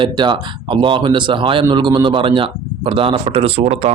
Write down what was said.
അള്ളാഹുവിന്റെ സഹായം നൽകുമെന്ന് പറഞ്ഞ പ്രധാനപ്പെട്ട ഒരു സൂറത്താണ്.